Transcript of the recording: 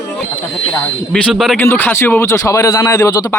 বৃহস্পতিবারে কিন্তু খাসি হবো, বুঝছো? সবাই জানাই দেবো যত।